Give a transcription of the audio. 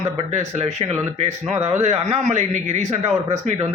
சம்மந்தப்பட்டு சில விஷயங்கள் வந்து பேசணும். அதாவது அண்ணாமலை இன்னைக்கு ரீசெண்டாக ஒரு ப்ரெஸ் மீட் வந்து.